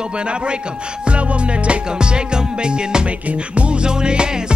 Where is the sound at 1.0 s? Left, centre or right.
Right.